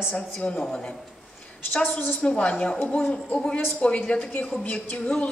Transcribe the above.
Санкціоноване. З часу заснування обов'язкові для таких об'єктів.